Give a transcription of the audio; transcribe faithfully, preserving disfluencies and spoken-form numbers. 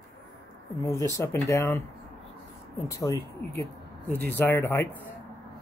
And move this up and down until you, you get the desired height.